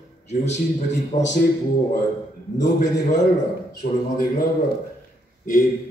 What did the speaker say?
J'ai aussi une petite pensée pour nos bénévoles sur le Vendée Globe et